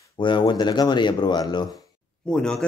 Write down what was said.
Voy a dar vuelta a la cámara y a probarlo. Bueno, acá